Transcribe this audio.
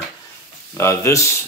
This